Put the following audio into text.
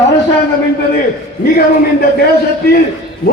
அரசாங்கம் என்பது மிகவும் இந்த தேசத்தில்.